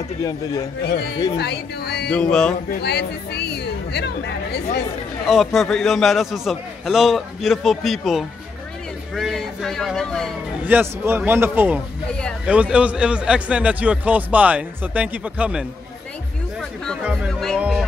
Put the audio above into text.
To be on video. Greetings. How you doing? Doing well. Glad to see you. It don't matter. It's just Oh, perfect. It don't matter. That's what's up. Hello, beautiful people. Greetings. Greetings, How y'all doing? Yes, wonderful. Yeah. It was excellent that you were close by. So thank you for coming. Thank you for coming. We've been waiting for